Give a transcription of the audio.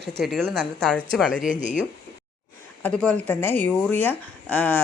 പക്ഷേ ചെടികൾ നല്ല തഴച്ച് വളരുകയും ചെയ്യും. അതുപോലെ തന്നെ യൂറിയ.